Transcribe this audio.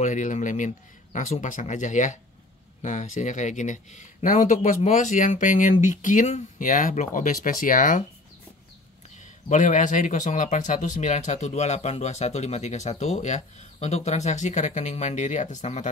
Boleh dilem-lemin, langsung pasang aja ya. Nah, hasilnya kayak gini. Nah, untuk bos-bos yang pengen bikin ya blok OB spesial, boleh WA saya di 081912821531 ya. Untuk transaksi ke rekening Mandiri atas nama.